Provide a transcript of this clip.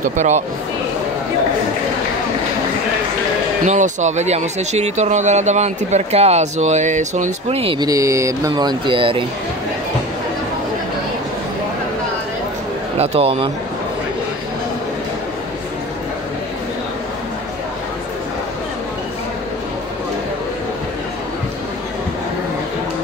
Però non lo so, vediamo se ci ritorno da là davanti per caso e sono disponibili, ben volentieri. La Toma.